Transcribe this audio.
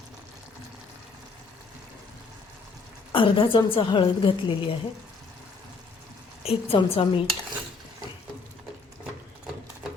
अर्धा चमचा हळद घातलेली आहे, 1 चमचा मीठ.